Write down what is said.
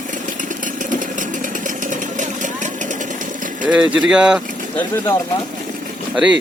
ఏ చిటిగా సరిపోయిందా? హరి.